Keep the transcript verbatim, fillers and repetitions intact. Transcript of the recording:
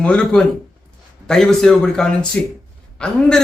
మొదలుకొని దైవ సేవకుడి కానుంచి అందరి.